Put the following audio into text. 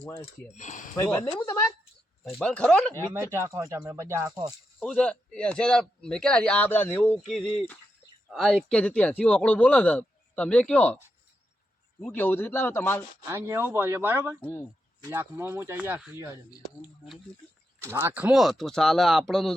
ભાઈ બંધ નહીં હું તમાર? ભાઈબંધ ખરો ને. અમે ચાખો, તમે બધા આખો. શું છે 80,000 મેં કેલા આ બધા 90 કીધી, આ એક કે 80 ઓકળો બોલે છે. તમે કયો, હું કેવું છે, કેટલા તમારે? આ એવું બોલે બરોબર. લાખમાં હું તૈયાર થઈ ગયો. લાખમાં તો ચાલે આપણનું.